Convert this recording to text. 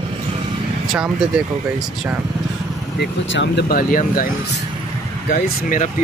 चांद देखो गाइस, चांद देखो, चांद बालियम गाइस। गाइस मेरा।